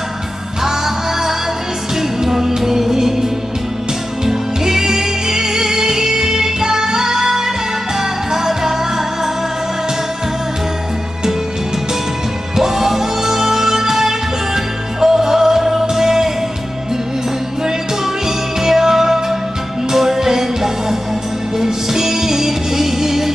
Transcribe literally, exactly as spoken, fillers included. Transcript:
닿을 수 없는 그 길 따라가다 고달픈 걸음에 눈물 고이며 몰래 나 대신.